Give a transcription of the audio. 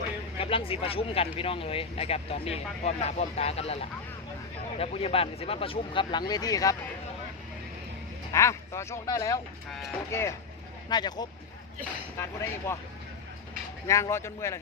กำลังสิประชุมกันพี่น้องเอ๋ยนะครับ ตอนนี้พร้อมหน้าพร้อมตากันแล้วล่ะ แล้วผู้ใหญ่บ้านก็สิมาประชุมครับหลังเวทีครับ อ้าว ต่อโชคได้แล้ว โอเค น่าจะครบ ขาดผู้ใดอีกบ่ ย่างรอจนเมื่อยแล้ว